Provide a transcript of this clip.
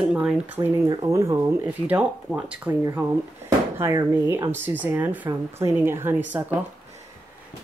Mind cleaning their own home. If you don't want to clean your home, hire me. I'm Suzanne from Cleaning at Honeysuckle.